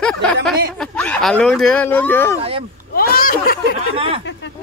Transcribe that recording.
เดี๋ยวมานี่ อ่ะลุงถือลุงถือ เอ็มมา